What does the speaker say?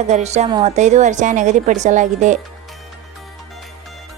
ಗರಿಷ್ಠ 35 ವರ್ಷ ನಿಗದಿಪಡಿಸಲಾಗಿದೆ.